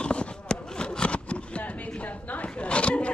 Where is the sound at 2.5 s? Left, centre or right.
Left.